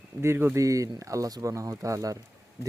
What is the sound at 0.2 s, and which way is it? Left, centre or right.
Speech, right.